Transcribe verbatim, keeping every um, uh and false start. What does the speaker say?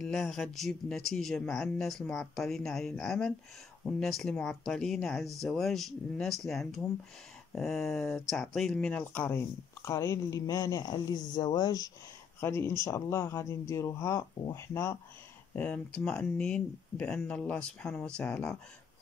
الله غتجيب نتيجة مع الناس المعطلين عن العمل والناس اللي معطلين عن الزواج، الناس اللي عندهم آه تعطيل من القرين، القرين اللي مانع للزواج. غادي ان شاء الله غادي نديروها وحنا آه مطمئنين بان الله سبحانه وتعالى.